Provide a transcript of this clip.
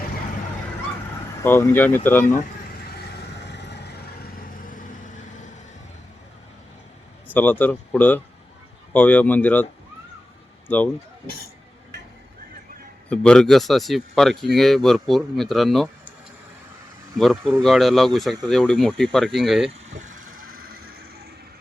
पाहून घ्या मित्रांनो. चला तर पुढं पाहूया मंदिरात जाऊन. भरगस अशी पार्किंग आहे भरपूर मित्रांनो, भरपूर गाड्या लागू शकतात एवढी मोठी पार्किंग आहे.